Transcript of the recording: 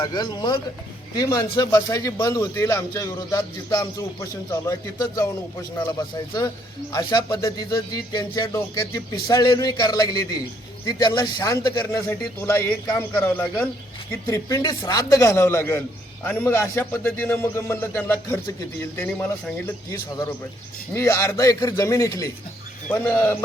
लागेल, मग ती माणसं बसायची बंद होतील आमच्या विरोधात. जिथं आमचं उपोषण चालू आहे तिथंच जाऊन उपोषणाला बसायचं. अशा पद्धतीचं जी त्यांच्या डोक्यात ती पिसाळलेली करायला लागली ती ती त्यांना शांत करण्यासाठी तुला एक काम करावं लागेल की त्रिपिंडी श्राद्ध घालावं लागेल. आणि मग अशा पद्धतीनं मग म्हणलं त्यांना खर्च किती येईल? त्यांनी मला सांगितलं 30,000 रुपये. मी अर्धा एकर जमीन विकली पण.